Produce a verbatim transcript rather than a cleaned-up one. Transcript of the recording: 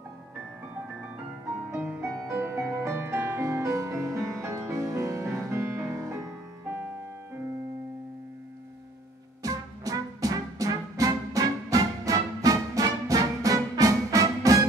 (no speech)